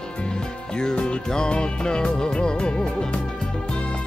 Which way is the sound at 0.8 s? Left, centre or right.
Left.